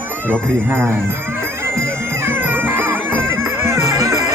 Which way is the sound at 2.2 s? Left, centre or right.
Right.